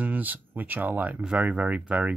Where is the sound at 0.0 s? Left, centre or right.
Centre.